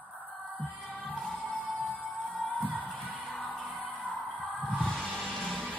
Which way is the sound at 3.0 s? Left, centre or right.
Right.